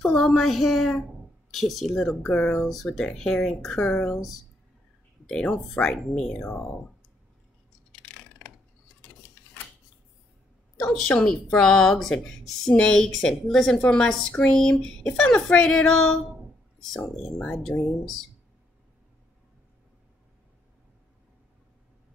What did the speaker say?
Pull on my hair, kiss you little girls with their hair in curls. They don't frighten me at all. Don't show me frogs and snakes and listen for my scream. If I'm afraid at all, it's only in my dreams.